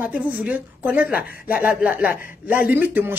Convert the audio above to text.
Matin, vous vouliez connaître la limite de mon